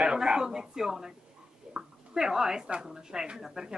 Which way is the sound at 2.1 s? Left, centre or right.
Centre.